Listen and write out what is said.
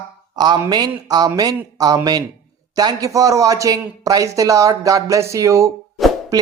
Amen, amen, amen. Thank you for watching. Praise the Lord. God bless you.